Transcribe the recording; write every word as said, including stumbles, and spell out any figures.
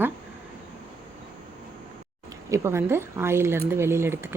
இப்போ வந்து ஆயிலேருந்து வெளியில் எடுத்துக்கலாம்.